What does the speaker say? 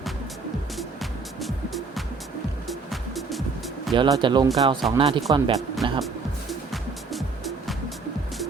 เดี๋ยวเราจะลงกาวสองหน้าที่ก้อนแบตนะครับ